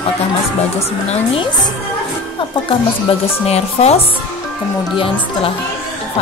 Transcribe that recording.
Apakah Mas Bagas menangis? Apakah Mas Bagas nervous? Kemudian setelah